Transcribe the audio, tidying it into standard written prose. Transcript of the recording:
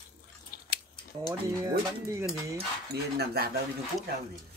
Ủa thì vẫn đi còn gì? Đi nằm rạp đâu, đi Trung Quốc đâu gì.